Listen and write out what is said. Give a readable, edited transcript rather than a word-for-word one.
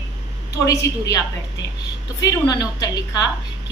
थोड़ी सी दूरी आप बैठते हैं। तो फिर उन्होंने उत्तर लिखा कि